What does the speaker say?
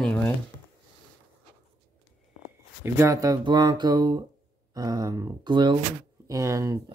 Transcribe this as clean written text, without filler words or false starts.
Anyway, you've got the Bronco grill and